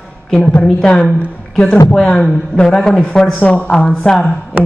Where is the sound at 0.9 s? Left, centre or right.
Centre.